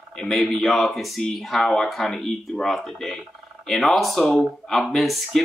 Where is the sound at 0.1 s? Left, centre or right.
Centre.